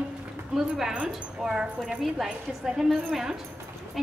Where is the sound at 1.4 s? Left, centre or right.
Centre.